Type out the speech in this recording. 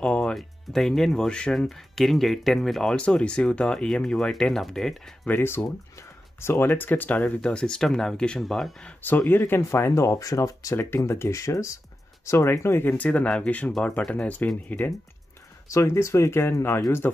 The Indian version Kirin 810 will also receive the EMUI 10 update very soon. So let's get started with the system navigation bar. So here you can find the option of selecting the gestures. So right now you can see the navigation bar button has been hidden. So in this way you can use the